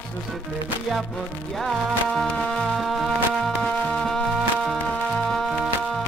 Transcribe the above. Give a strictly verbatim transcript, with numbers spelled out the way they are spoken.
Σου παιδιά φωτιά.